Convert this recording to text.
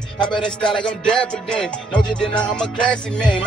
I better style like I'm dapper then. No, just then I'm a classic man.